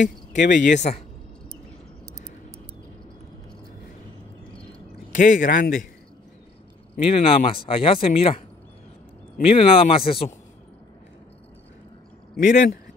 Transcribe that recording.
Qué belleza. Qué grande. Miren nada más, allá se mira. Miren nada más eso. Miren.